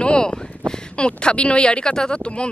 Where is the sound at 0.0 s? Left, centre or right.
Left.